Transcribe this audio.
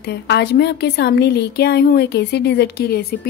है। आज मैं आपके सामने लेके आई हूँ एक ऐसी डेजर्ट की रेसिपी।